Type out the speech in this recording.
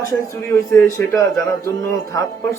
বাসায় চুরি হয়েছে সেটা জানার জন্য থার্ড।